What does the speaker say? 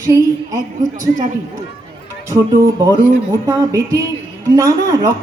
সেই একগুচ্ছ চাবি, ছোট বড় মোটা বেটে নানা রকম।